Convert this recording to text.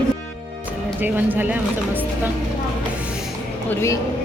चला, जेवण झालं आमचं मस्त. पूर्वी.